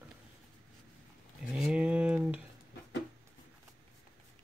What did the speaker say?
And